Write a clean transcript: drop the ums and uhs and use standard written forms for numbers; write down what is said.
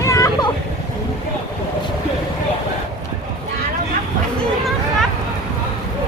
ซื้อมาครับ